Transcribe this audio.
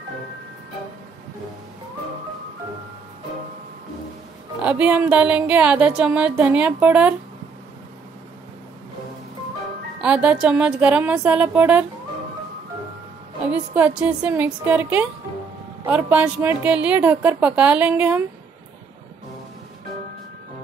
अभी हम डालेंगे आधा चम्मच धनिया पाउडर, आधा चम्मच गरम मसाला पाउडर। अब इसको अच्छे से मिक्स करके और 5 मिनट के लिए ढककर पका लेंगे हम।